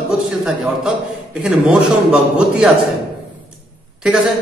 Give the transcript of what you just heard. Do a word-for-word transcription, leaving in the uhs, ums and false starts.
গতিশীল থাকে, অর্থাৎ এখানে মোশন বা গতি আছে, ঠিক আছে।